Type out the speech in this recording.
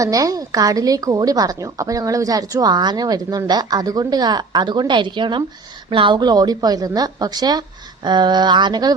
തന്നെ കാടിലേക്ക് ഓടി പറഞ്ഞു. അപ്പോൾ ഞങ്ങൾ വിചാരിച്ചു ആന വരുന്നുണ്ട്, അതുകൊണ്ടായിരിക്കണം മ്ലാവുകൾ ഓടിപ്പോയതെന്ന്. പക്ഷേ ആനകൾ